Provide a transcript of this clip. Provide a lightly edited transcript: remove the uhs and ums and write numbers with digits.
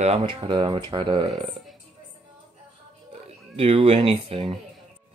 I'm gonna try to do anything.